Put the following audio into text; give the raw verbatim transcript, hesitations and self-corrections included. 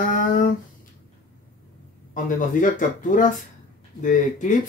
Donde nos diga capturas de clips.